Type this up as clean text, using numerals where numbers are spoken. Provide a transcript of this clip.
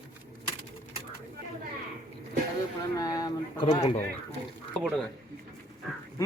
கருவேப்பிலை. கருவேப்பிலை கொண்டு வாங்க. போடுங்க.